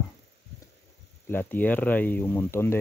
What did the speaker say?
la tierra y un montón de